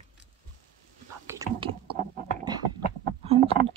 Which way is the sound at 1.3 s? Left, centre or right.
Centre.